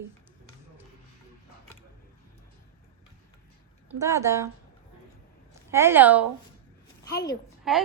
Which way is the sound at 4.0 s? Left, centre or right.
Centre.